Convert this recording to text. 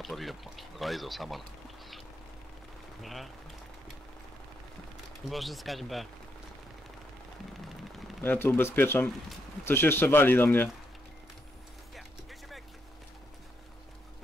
Naprawiłem. Raizo, Saman. Dobra. Trzeba uzyskać B. Ja tu ubezpieczam. Coś jeszcze wali do mnie.